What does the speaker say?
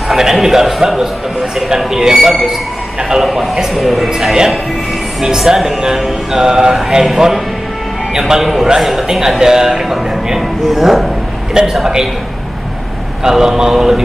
Kameranya juga harus bagus untuk menghasilkan video yang bagus. Nah, kalau podcast menurut saya bisa dengan handphone yang paling murah, yang penting ada recordernya. Kita bisa pakai itu. Kalau mau lebih